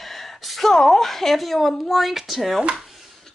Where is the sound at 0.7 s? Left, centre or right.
Centre.